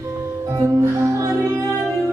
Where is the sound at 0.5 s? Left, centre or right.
Right.